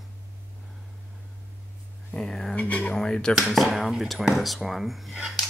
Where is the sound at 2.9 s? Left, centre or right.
Centre.